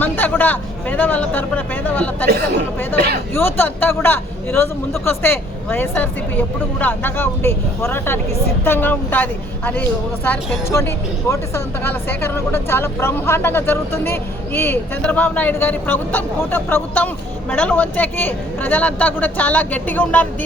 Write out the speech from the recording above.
అంతా కూడా పేదవాళ్ళ తరపున, పేదవాళ్ళ తల్లిదండ్రులు, పేదవాళ్ళ యూత్ అంతా కూడా ఈరోజు ముందుకొస్తే వైఎస్ఆర్సీపీ ఎప్పుడు కూడా అండగా ఉండి పోరాటానికి సిద్ధంగా ఉంటుంది అని ఒకసారి తెలుసుకోండి. కోటి సంతకాల సేకరణ కూడా చాలా బ్రహ్మాండంగా జరుగుతుంది. ఈ చంద్రబాబు నాయుడు గారి ప్రభుత్వం, కూటమి ప్రభుత్వం మెడలు వంచేకి ప్రజలంతా కూడా చాలా గట్టిగా ఉన్నారు.